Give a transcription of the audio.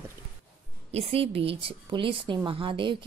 इसी बीच पुलिस ने महादेव.